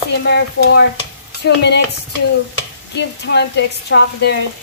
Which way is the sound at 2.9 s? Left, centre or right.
Left.